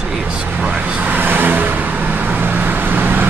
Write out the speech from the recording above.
Jesus Christ.